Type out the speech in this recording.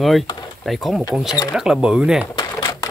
Ơi, đây có một con xe rất là bự nè.